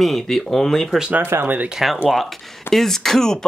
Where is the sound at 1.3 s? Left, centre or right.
Right.